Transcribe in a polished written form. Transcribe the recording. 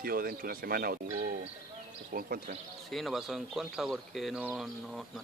Dentro de una semana jugó en contra. Sí, no pasó en contra porque no.